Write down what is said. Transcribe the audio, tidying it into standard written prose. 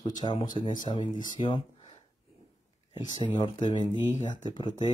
Escuchamos en esa bendición. El Señor te bendiga, te proteja.